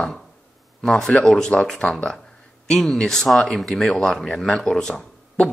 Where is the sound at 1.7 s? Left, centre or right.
Centre.